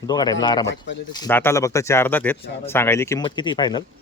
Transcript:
दोघा टाइमला आरामात. दाताला फक्त चार दात आहेत. सांगायली किंमत किती फायनल?